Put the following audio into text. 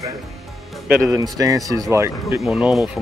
Better than stance is like a bit more normal for